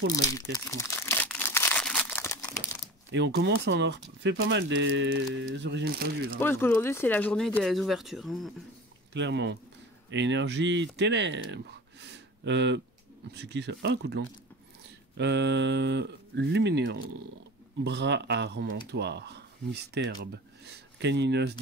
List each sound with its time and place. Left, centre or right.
0.1 s crumpling: centre
3.1 s speech: right
6.4 s speech: centre
9.1 s speech: right